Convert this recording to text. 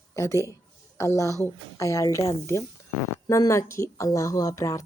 അതെ, അള്ളാഹു അയാളുടെ അന്ത്യം നന്നാക്കി. അള്ളാഹു ആ പ്രാർത്ഥന.